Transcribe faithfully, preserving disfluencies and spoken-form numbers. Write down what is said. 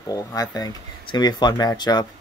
Bowl, I think. It's gonna be a fun matchup.